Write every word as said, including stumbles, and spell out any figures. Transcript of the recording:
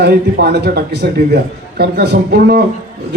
आहे ती पाण्याच्या टाकीसाठी द्या, कारण का संपूर्ण.